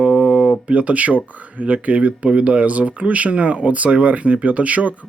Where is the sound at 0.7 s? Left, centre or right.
Right.